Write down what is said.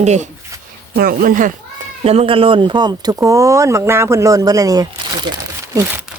เด้ เหงามันฮะ แล้วมันก็หล่นพร้อมทุกคนมักนาวเพิ่นหล่นเบิดแล้วนี่ นี่